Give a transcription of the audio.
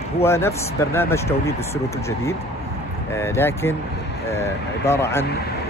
هو نفس برنامج توليد السلوك الجديد، لكن عبارة عن